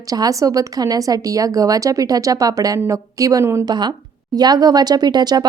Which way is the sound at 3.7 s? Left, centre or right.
Right.